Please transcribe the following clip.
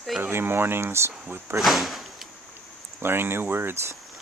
Early mornings with Brittany, learning new words.